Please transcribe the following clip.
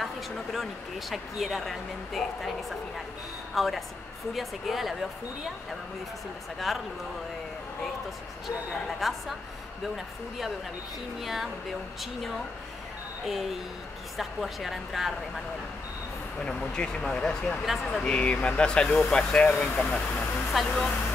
Y yo no creo ni que ella quiera realmente estar en esa final. Ahora, si Furia se queda, la veo a Furia, la veo muy difícil de sacar luego de esto, si se llega a quedar en la casa. Veo una Furia, veo una Virginia, veo un Chino y quizás pueda llegar a entrar Emanuel. Bueno, muchísimas gracias. Gracias a ti. Y mandá saludos para Cerro Encarnación. Un saludo.